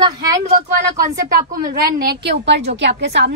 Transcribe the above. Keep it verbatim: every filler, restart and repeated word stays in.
Hand work वाला concept आपको मिल रहा है नेक के ऊपर, जो कि आपके सामने।